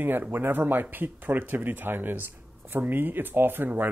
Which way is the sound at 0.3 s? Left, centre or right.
Right.